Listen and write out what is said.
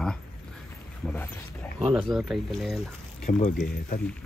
མོ་ལགས་བཀྲ་ཤིས་བདེ་ལེགས། ཨོ་ལགས་སོ། བཀྲ་ཤིས་བདེ་ལེགས་ལགས། མཁན་པོ་གིས་ད་